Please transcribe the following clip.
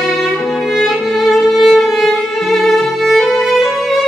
(no speech)